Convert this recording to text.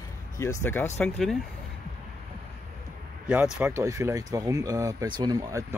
Hier ist der Gastank drin. Ja, jetzt fragt ihr euch vielleicht, warum bei so einem alten